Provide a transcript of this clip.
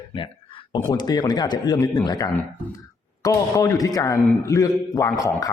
เนี่ยบางคนเตี้ยกว่านี้ก็อาจจะเอื้อมนิดหนึ่งแล้วกัน ก็อยู่ที่การเลือกวางของครับ